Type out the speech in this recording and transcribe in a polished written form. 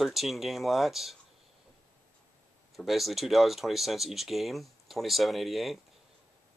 13 game lot for basically $2.20 each game, $27.88.